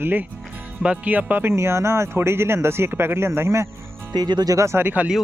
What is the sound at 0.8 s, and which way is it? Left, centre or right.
Speech, right.